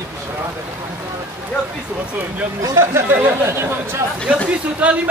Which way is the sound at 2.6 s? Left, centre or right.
Right.